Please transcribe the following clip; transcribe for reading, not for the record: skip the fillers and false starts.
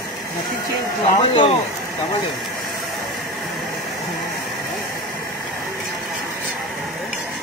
नसीब से तू आओ तो। समझ।